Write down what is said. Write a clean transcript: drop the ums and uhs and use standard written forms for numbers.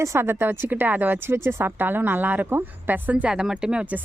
சாதத்தை வச்சுக்கிட்டு அதை வச்சு வச்சு சாப்பிட்டாலும் நல்லாயிருக்கும். பிசைஞ்சு அதை மட்டுமே வச்சு.